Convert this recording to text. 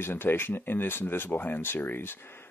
Presentation in this Invisible Hand series.